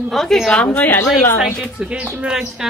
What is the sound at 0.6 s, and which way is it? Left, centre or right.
Speech, left.